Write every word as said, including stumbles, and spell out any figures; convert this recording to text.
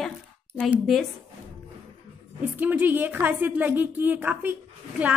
Like this. इसकी मुझे ये खासियत लगी कि ये काफ़ी क्लास।